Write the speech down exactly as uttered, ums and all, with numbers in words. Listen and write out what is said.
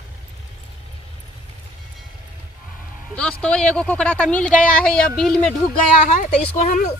दोस्तों एगो कोकरा तो मिल गया है, यह बिल में ढुक गया है, तो इसको हम।